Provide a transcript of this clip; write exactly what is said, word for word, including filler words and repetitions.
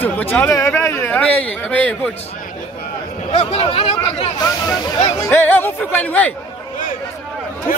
Ebe ye, ebe ye, coach. Hey, hey, move quickly, hey.